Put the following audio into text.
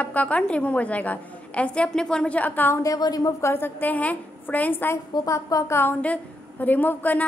आपका account remove हो जाएगा। ऐसे अपने फ़ोन में जो अकाउंट है वो रिमूव कर सकते हैं। Friends, I hope आपको अकाउंट रिमूव करना।